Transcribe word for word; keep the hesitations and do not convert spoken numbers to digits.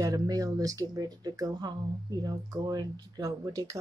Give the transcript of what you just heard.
Got a male that's getting ready to go home, you know, going, go, what they call.